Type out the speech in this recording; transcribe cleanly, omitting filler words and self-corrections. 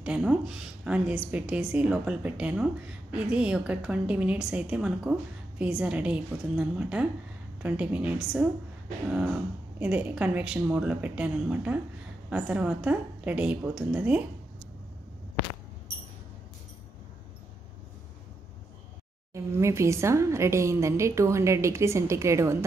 పెట్టాను. ఆన్ చేసి పెట్టేసి లోపల పెట్టాను. ఇది ఒక 20 మినిట్స్ అయితే మనకు పిజ్జా రెడీ అయిపోతుంది అనమాట. 20 మినిట్స్ ఇదే కన్వెక్షన్ మోడ్లో పెట్టాను అనమాట. ఆ తర్వాత రెడీ అయిపోతుంది అది. ఎమ్మి పిజ్జా రెడీ అయిందండి. 200 డిగ్రీ సెంటీగ్రేడ్ వద్ద.